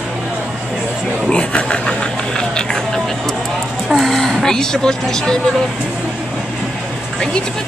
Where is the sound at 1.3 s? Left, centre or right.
Centre.